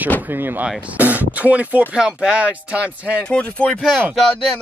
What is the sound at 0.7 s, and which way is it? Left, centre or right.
Speech, centre.